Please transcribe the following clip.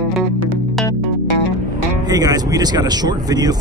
Hey guys, we just got a short video